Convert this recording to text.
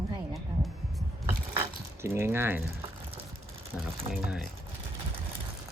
ให้นะคะ กินง่ายๆนะครับง่ายๆ